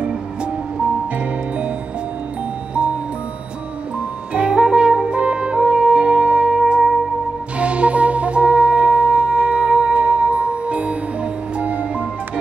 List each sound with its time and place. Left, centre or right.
0.4 s music: right
4.3 s brass instrument: right
5.9 s music: right
7.5 s music: right